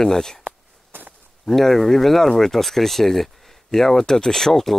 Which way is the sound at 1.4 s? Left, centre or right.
Centre.